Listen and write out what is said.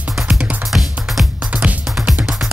(no speech)